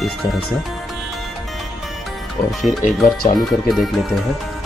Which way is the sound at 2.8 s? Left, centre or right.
Left.